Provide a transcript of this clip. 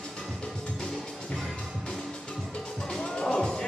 Oh, shit.